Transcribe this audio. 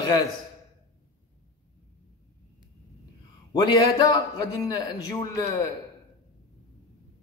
الغاز. ولهذا غادي نجيو.